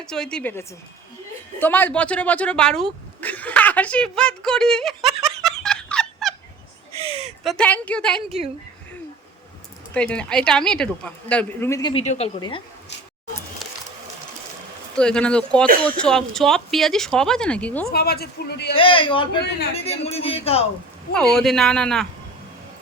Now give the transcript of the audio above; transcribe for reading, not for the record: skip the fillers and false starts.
চৈতি বেড়েছে। তোমার বছরে বছরে বাড়ুক, আশীর্বাদ করি। তো thank you, thank you. তো এটা এটা আমি, এটা রূপা। রুমিতকে ভিডিও কল করি। হ্যাঁ, তো এখানে তো কত চপ, চপ পেঁয়াজি সব আছে নাকি গো? সব আছে, ফুলুরি। এই অল্প একটু মুড়ি দিয়ে খাও। ও না না না।